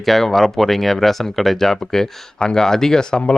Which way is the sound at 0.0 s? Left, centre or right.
Centre.